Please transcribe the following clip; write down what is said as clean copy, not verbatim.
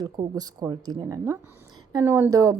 ಕೂಗಿಸ್ಕೊಳ್ತೀನಿ ನಾನು. ಒಂದು.